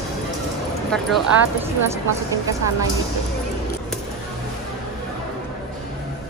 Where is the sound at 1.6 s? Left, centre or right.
Centre.